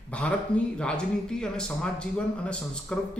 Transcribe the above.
ભારતની રાજનીતિ અને સમાજ જીવન અને સંસ્કૃતિ.